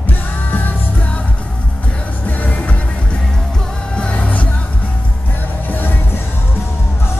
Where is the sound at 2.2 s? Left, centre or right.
Left.